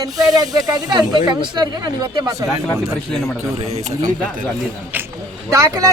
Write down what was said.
Enquiry ಆಗಬೇಕಾಗಿದೆ. ಅದಕ್ಕೆ ಕಮಿಷನರ್ಗೆ ನಾನು ಇವತ್ತೇ ಮಾತಾಡ್ತೀನಿ. ದಾಖಲಾತಿ ಪರಿಶೀಲನೆ ಮಾಡಿದ್ರೆ ಇಲ್ಲಿದ್ದ ಅದು ಅಲ್ಲಿದ್ದ ಅಂತ. ದಾಖಲಾತಿ.